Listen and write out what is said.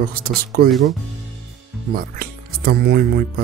Abajo está su código Marvel. Está muy muy padre.